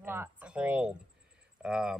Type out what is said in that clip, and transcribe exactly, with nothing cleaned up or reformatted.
And Lots of cold. Um,